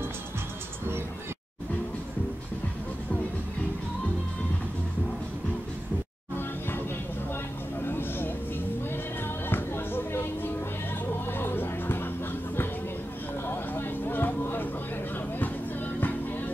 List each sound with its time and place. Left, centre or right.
7.8 s vehicle: left
9.5 s music: left
13.5 s a sound: left
16.0 s music: left